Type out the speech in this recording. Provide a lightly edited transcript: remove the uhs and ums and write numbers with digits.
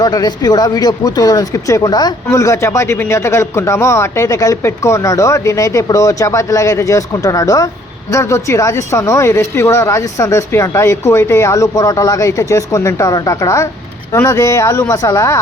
Parotta recipe కూడా video పూర్తిగా skip చేయకుండా మామూలుగా చపాతీ పిండి ఎట్లా కలుపుకుంటామో అట్టయితే కలిపి పెట్టుకున్నాడు. దీన్ని అయితే ఇప్పుడు చపాతీ లాగా అయితే చేసుకుంటున్నాడు. ఇద్దరిది వచ్చి రాజస్థాన్. ఈ రెసిపీ కూడా రాజస్థాన్ రెసిపీ అంట. ఎక్కువ అయితే ఆలు పరోటా లాగా అయితే చేసుకుని తింటారంట. అక్కడ ఉన్నది ఆలు మసాలా.